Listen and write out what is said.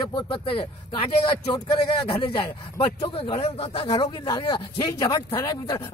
पत्ते काटेगा, चोट करेगा या घरे जाएगा। बच्चों के गले उतारता, घरों की डालेगा, झील झपट थाने भीतर।